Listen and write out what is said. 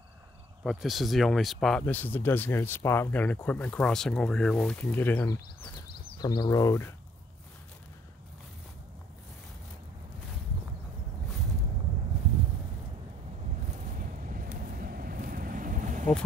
But this is the only spot. This is the designated spot. We've got an equipment crossing over here where we can get in from the road. Hopefully.